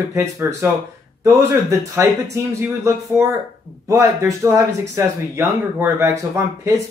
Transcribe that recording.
Pittsburgh. So those are the type of teams you would look for, but they're still having success with younger quarterbacks. So if I'm